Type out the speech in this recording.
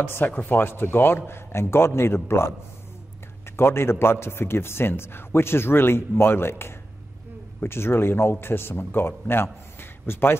Sacrifice to God, and God needed blood. God needed blood to forgive sins, which is really Molech, which is really an Old Testament god. Now, it was based